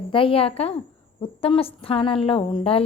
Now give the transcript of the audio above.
పెద్దయ్యాక ఉత్తమ స్థానంలో ఉండాలి.